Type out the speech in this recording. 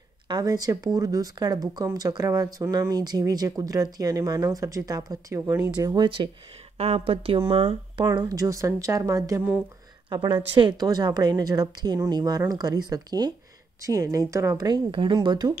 આવે છે. પૂર, દુષ્કાળ, ભૂકંપ, ચક્રવાત, સુનામી જેવી જે કુદરતી અને માનવસર્જિત આપત્તિઓ ઘણી જે હોય છે, આ આપત્તિઓમાં પણ જો સંચાર માધ્યમો આપણા છે તો જ આપણે એને ઝડપથી એનું નિવારણ કરી શકીએ છીએ, નહીંતર આપણે ઘણું બધું.